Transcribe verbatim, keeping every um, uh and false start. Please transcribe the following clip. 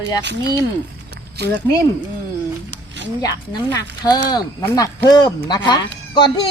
ปลือกนิ่ม เปลือกนิ่ม อืมน้ำหนักน้ำหนักเพิ่ม น้ำหนักเพิ่มนะคะ ค่ะ ก่อนที่